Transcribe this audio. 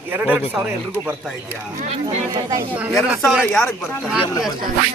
2,000 ಎಲ್ರಿಗೂ ಬರ್ತಾ ಇದೆಯಾ? 2,000 ಯಾರಿಗೆ ಬರ್ತಾ?